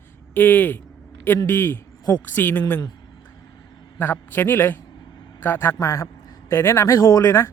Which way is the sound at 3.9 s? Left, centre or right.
Left.